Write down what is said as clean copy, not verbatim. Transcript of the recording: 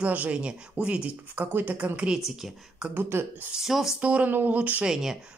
Предложение увидеть в какой-то конкретике, как будто все в сторону улучшения.